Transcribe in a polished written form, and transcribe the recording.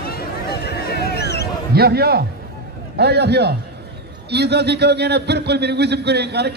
Yahyo. Ey Yahyo. E'zoz ikkoving yana bir qo'l bering, o'zim ko'rayin qani.